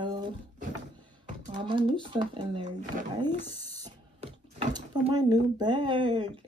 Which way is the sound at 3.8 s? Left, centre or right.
Centre.